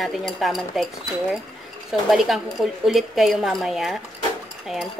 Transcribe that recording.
Natin yung tamang texture. So, balikan ko ulit kayo mamaya. Ayan.